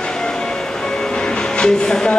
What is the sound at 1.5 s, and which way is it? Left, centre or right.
Speech, centre.